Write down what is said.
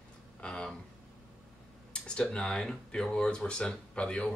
Step 9, the overlords were sent by the